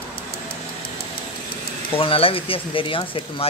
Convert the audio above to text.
இப்போ உங்களுக்கு நல்லா வித்தியாசம் தெரியும், செட்டு மாறி.